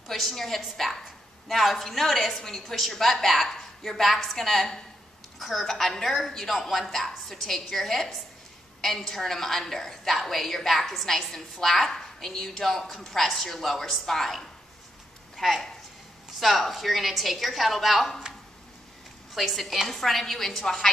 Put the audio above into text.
Pushing your hips back. Now, if you notice, when you push your butt back, your back's gonna curve under. You don't want that. So take your hips and turn them under. That way your back is nice and flat and you don't compress your lower spine. Okay, so you're gonna take your kettlebell, place it in front of you into a high